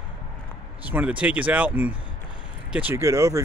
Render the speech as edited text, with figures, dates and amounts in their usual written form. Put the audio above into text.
Just wanted to take you out and get you a good overview.